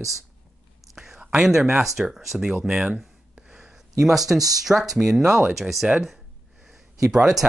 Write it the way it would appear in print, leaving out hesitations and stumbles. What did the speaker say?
I am their master, said the old man. You must instruct me in knowledge, I said. He brought a